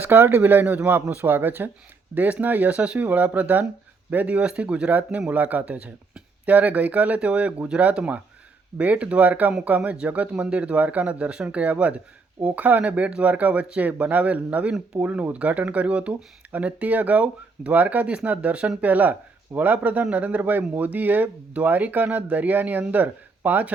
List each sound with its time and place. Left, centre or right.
0.0 s speech: right
0.8 s speech: right